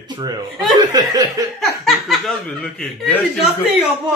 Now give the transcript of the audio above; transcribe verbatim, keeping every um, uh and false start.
Trail. You could just be looking. There she You be dusting your bum.